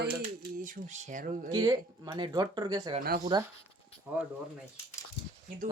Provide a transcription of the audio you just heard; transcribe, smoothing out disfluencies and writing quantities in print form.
এই সব শেয়ার। কি রে, মানে ডর টর গেছে না পুরা? হ, ডর নাই কিন্তু।